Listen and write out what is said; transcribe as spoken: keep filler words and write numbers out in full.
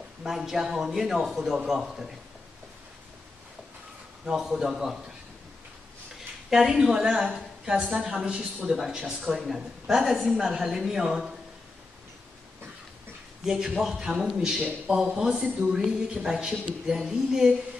من جهانی ناخودآگاه داره، ناخودآگاه داره. در این حالت که اصلا همه چیز خود بچه است، کاری نداره. بعد از این مرحله میاد، یک ماه تموم می‌شه، آغاز دوره که بچه به دلیل.